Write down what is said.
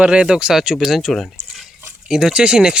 బర్రె అయితే ఒకసారి చూపిస్తాను చూడండి. ఇది వచ్చేసి నెక్స్ట్.